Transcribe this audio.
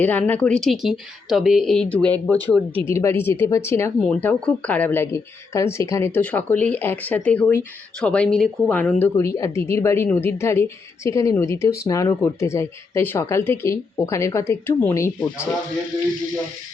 রান্না করি ঠিকই, তবে এই 2-1 বছর দিদির বাড়ি যেতে পারছি না, মনটাও খুব খারাপ লাগে। কারণ সেখানে তো সকলেই একসাথে হই, সবাই মিলে খুব আনন্দ করি। আর দিদির বাড়ি নদীর ধারে, সেখানে নদীতেও স্নানও করতে যাই। তাই সকাল থেকেই ওখানের কথা একটু মনেই পড়ছে।